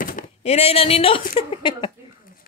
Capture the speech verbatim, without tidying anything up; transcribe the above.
Mira, mira, Nino.